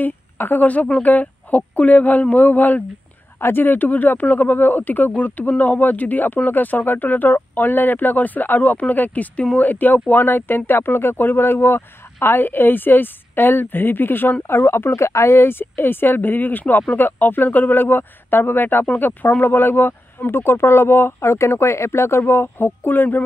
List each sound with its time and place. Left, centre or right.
0.0 s speech: left
3.3 s speech: left
15.0 s speech: left
21.5 s speech: left